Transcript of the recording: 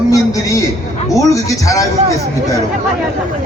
국민들이 뭘 그렇게 잘 알고 있겠습니까, 여러분?